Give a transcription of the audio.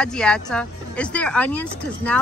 Dieta. Is there onions? Because now